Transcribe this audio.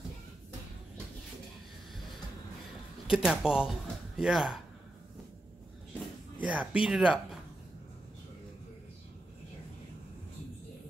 Get that ball. Yeah. Yeah, beat it up.